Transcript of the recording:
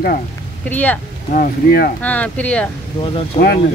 प्रिया. हाँ, प्रिया. हाँ, प्रिया.